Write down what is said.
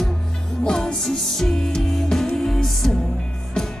Wants to see me so.